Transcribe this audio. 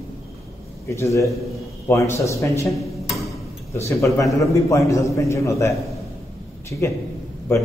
It is a point suspension. तो simple pendulum भी point suspension होता है, ठीक है, बट।